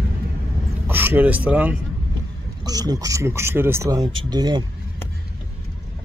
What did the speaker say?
Küçlü restoran. Küçlü, küçlü, küçlü restoran içi dünýä.